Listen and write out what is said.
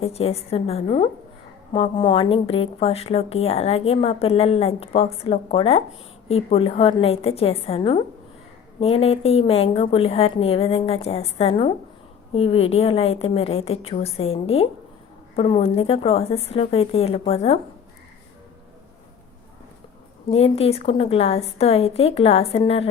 చేస్తున్నాను. మాకు మార్నింగ్ బ్రేక్ఫాస్ట్లోకి అలాగే మా పిల్లల లంచ్ బాక్స్లో కూడా ఈ పులిహోరను అయితే చేశాను. నేనైతే ఈ మ్యాంగో పులిహోరని ఏ విధంగా చేస్తాను ఈ వీడియోలో అయితే మీరైతే చూసేయండి. ఇప్పుడు ముందుగా ప్రాసెస్లోకి అయితే వెళ్ళిపోదాం. నేను తీసుకున్న గ్లాస్తో అయితే గ్లాసున్నర.